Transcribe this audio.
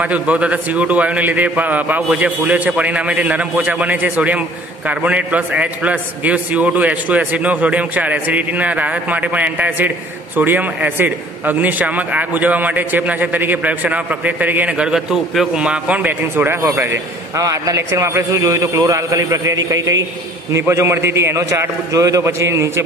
ઉદ્ભવતા CO2 વાયુને લીધે પાવ ભજીયા ફૂલે છે, પરિણામે તે નરમ પોચા બને છે. Sodium carbonate plus H plus give CO2 H2 એસિડનો sodium ક્ષાર. એસિડિટીના રાહત માટે પણ એન્ટાએસિડ સોડિયમ એસિડ. અગ્નિશામક, આગ બુઝાવવા માટે, ચેપનાશક તરીકે, પ્રયોગશાળામાં પ્રક્રિયક તરીકે અને ઘરગથ્થુ ઉપયોગમાં પણ બેકિંગ સોડા વપરાય છે. હવે આજના લેક્ચરમાં આપણે શું જોયું? તો ક્લોર આલ્કલી પ્રક્રિયાથી કઈ કઈ નિપજો મળતી હતી એનો ચાર્ટ જોયો, તો પછી નીચે.